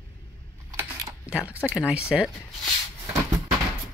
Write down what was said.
That looks like a nice set.